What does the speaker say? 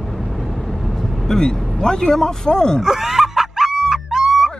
Baby, why you in my phone?